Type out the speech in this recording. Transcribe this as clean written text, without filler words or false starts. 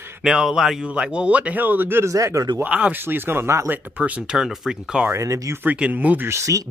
Now, a lot of you are like, well, what the hell the good is that going to do? Well, obviously, it's going to not let the person turn the freaking car. And if you freaking move your seat